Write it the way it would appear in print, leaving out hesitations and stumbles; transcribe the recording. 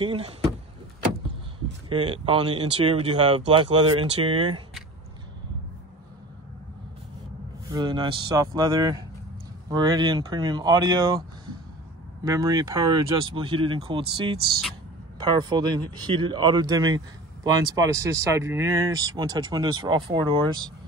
Here on the interior, we do have black leather interior. Really nice soft leather. Meridian premium audio, memory, power adjustable heated and cooled seats, power folding, heated auto dimming, blind spot assist side view mirrors, one touch windows for all four doors.